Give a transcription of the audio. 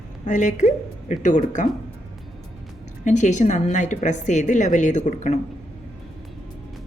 അതിലേക്ക് ഇട്ട് കൊടുക്കാം. അതിന് ശേഷം നന്നായിട്ട് പ്രസ് ചെയ്ത് ലെവൽ ചെയ്ത് കൊടുക്കണം.